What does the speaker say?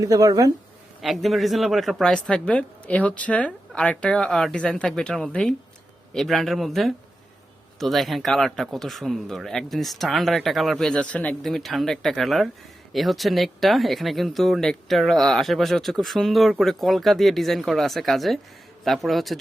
নিতে পারবেন, একদমই রিজনেবল একটা প্রাইস থাকবে। এ হচ্ছে আরেকটা ডিজাইন থাকবে এটার মধ্যেই, এই ব্র্যান্ডের মধ্যে। তো দেখেন কালারটা কত সুন্দর, একদম স্ট্যান্ডার্ড একটা কালার পেয়ে যাচ্ছেন, একদমই ঠান্ডা একটা কালার। এ হচ্ছে নেকটা, এখানে কিন্তু নেকটার আশেপাশে হচ্ছে খুব সুন্দর করে কলকা দিয়ে ডিজাইন করা আছে কাজে। তারপরে হচ্ছে।